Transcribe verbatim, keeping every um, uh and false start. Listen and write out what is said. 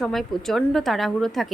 সময় প্রচণ্ড তাড়াহুড়ো থাকে।